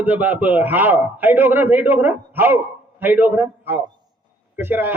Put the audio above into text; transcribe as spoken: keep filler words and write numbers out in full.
बाप. हा. हाय डोकरा, हाय डोकरा. हाव. हाय डोकरा. हाव, कसे राय?